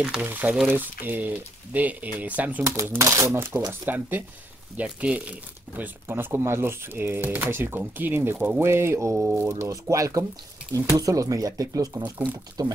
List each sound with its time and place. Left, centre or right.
0.0 s speech: centre
0.3 s speech: centre
2.6 s speech: right
3.8 s speech: right
5.8 s speech: right
9.1 s speech: centre
9.5 s speech: right
12.0 s speech: right